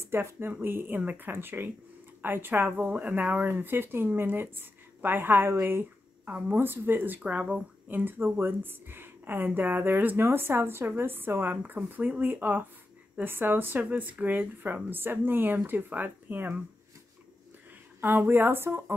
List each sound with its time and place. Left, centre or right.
0.0 s speech: right
7.2 s speech: centre
18.3 s speech: right